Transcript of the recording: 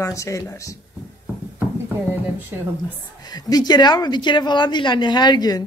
Şeyler. Bir kereyle bir şey olmaz. Bir kere ama bir kere falan değil anne, her gün.